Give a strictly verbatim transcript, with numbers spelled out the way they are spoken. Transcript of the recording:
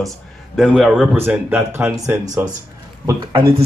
Then we are represent that consensus. But and it is.